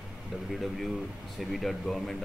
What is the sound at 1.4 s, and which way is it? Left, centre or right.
Speech, centre.